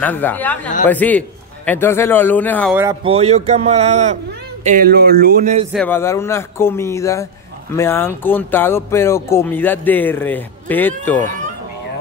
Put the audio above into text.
Nada. Pues sí, entonces los lunes ahora pollo, camarada. Los lunes se va a dar unas comidas, me han contado, pero comidas de respeto.